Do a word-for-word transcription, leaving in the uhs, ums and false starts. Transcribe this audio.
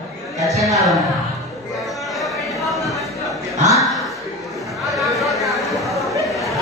ఖచ్చితంగా ఆడదాం. ఆ?